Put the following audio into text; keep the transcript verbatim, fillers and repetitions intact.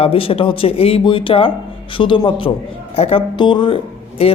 সেটা হচ্ছে এই বইটা শুধুমাত্র একাত্তর।